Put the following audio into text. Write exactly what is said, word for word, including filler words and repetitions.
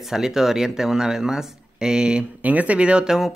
Salito de Oriente una vez más. Eh, en este video tengo